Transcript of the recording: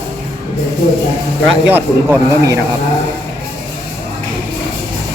พระยอดขุนพลก็มีนะครับ